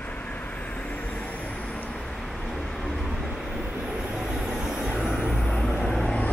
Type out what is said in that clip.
(no speech)